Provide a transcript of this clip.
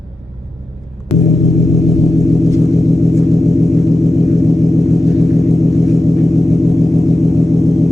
(no speech)